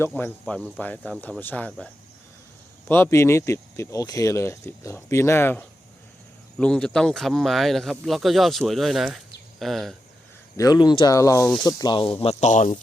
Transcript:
ยกมันปล่อยมันไปตามธรรมชาติไป เพราะว่าปีนี้ติดโอเคเลยติดปีหน้า ลุงจะต้องค้ำไม้นะครับ แล้วก็ยอดสวยด้วยนะ เดี๋ยวลุงจะลองทดลองมาตอน